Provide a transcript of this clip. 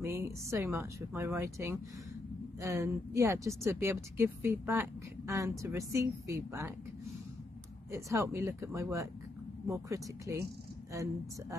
Me so much with my writing, and yeah, just to be able to give feedback and to receive feedback, it's helped me look at my work more critically and